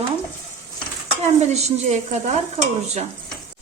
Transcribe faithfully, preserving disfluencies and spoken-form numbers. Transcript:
Pembeleşinceye kadar kavuracağım.